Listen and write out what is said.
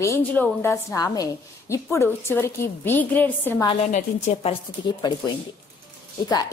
Range లో ఉండాల్సిన ఆమె ఇప్పుడు చివరికి బి గ్రేడ్ సినిమాలో నటించే పరిస్థితికి పడిపోయింది. ఇక.